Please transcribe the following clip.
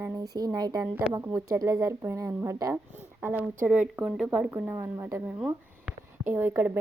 అనేసి నైట్ అంతా మాకు ముచ్చట్లే సరిపోయినాయి అనమాట. అలా ముచ్చట పెట్టుకుంటూ పడుకున్నాం అనమాట మేము. ఇక్కడ.